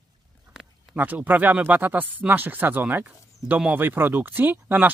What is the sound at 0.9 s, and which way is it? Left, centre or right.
Speech, centre.